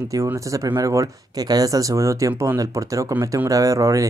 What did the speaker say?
Este es el primer gol que cae hasta el segundo tiempo, donde el portero comete un grave error y